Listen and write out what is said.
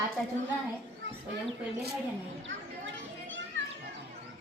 આ તો જૂના હે, ઓલે ઉપર બેહાડ્યા ને.